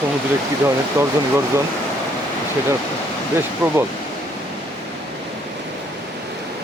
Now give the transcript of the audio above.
সমুদ্রে কী ধরনের তর্জন গর্জন, সেটা বেশ প্রবল।